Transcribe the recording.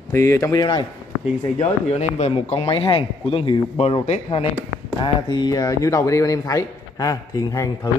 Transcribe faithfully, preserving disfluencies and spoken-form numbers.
Thì trong video này Hiền sẽ giới thiệu anh em về một con máy hàn của thương hiệu Protech ha anh em. À, thì như đầu video anh em thấy ha, Thiện hàng thử.